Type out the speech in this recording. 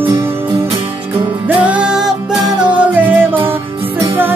ကိုနာပန်တော်ရဲမှာစိတ်တို